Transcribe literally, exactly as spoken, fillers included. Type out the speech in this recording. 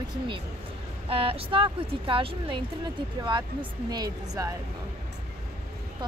Neki mim. E, šta ako ti kažem da internet i privatnost ne idu zajedno? To.